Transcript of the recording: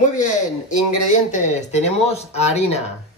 Muy bien, ingredientes. Tenemos harina.